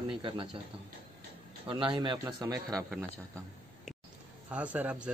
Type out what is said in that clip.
नहीं करना चाहता हूँ और ना ही मैं अपना समय ख़राब करना चाहता हूँ। हाँ सर, आप।